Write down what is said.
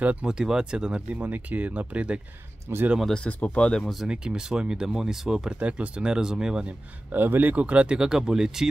Motivacija, da naredimo neki napredek oziroma da se spopademo z nekimi svojimi demoni, svojo preteklostjo, nerazumevanjem. Velikokrat je kaka bolečina.